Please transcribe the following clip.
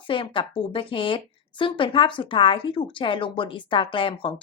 เฟรมกับปูแบล็คเฮดซึ่งเป็นภาพสุดท้ายที่ถูกแชร์ลงบนอินสตาแกรมของ